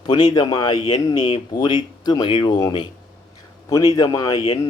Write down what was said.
புனிதமாய் எண்ணி பூரித்து மகிழ்வோமே. புனிதமாய் எண்ணி.